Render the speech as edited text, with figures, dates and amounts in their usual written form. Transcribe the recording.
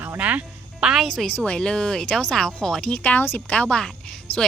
วนะ ป้ายสวยๆเลย เจ้าสาวขอที่ 99 บาท สวย